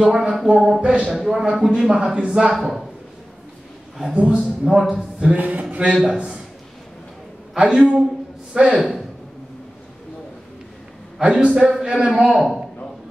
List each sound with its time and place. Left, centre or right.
0.0 s a man's voice: centre
2.5 s speech: centre
4.1 s a man's voice: right
5.2 s a man's voice: right
7.5 s a man's voice: centre
11.1 s a man's voice: centre